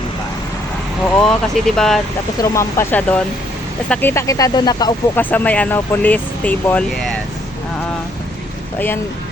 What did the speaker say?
Oo, kasi 'di ba tapos rumampa siya doon. Tapos nakita kita doon nakaupo ka sa may ano police table. Yes. Oo. So ayan.